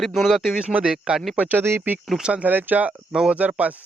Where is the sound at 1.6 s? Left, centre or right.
Right.